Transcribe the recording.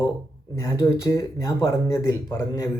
ഞാൻ ചോദിച്ച്, ഞാൻ പറഞ്ഞ.